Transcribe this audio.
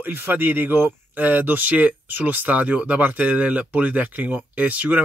Il fatidico dossier sullo stadio da parte del Politecnico e sicuramente.